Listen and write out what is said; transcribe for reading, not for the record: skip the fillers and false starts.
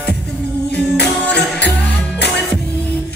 I know you wanna come with me.